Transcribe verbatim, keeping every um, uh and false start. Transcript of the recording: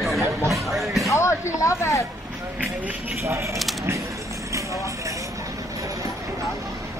Oh, she love it.